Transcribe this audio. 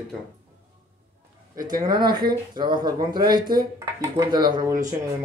Este engranaje trabaja contra este y cuenta las revoluciones del